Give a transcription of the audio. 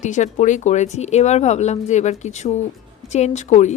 T shirt পরেই করেছি। এবার ভাবলাম যে এবার কিছু চেঞ্জ করি।